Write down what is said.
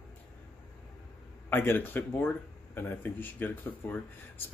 I get a clipboard, and I think you should get a clipboard,